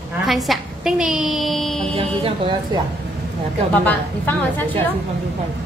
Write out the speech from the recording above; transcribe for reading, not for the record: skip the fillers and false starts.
看一下，叮叮。这样是这样都要吃啊？爸爸，你放完下去咯。放就放。